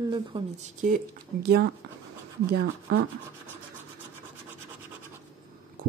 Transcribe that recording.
Le premier ticket, gain, gain 1.